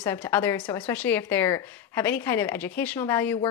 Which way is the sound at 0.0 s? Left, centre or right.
Centre.